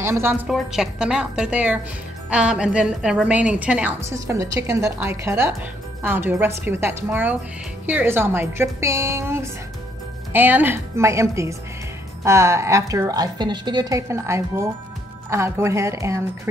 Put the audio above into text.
Amazon store. Check them out. They're there. And then the remaining 10 ounces from the chicken that I cut up. I'll do a recipe with that tomorrow. Here is all my drippings and my empties. After I finish videotaping, I will go ahead and create.